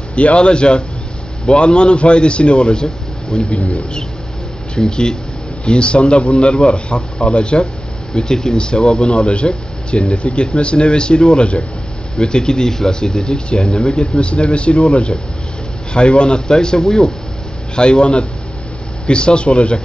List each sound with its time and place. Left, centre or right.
0.1 s speech: left
4.7 s a man's voice: left
13.2 s a man's voice: left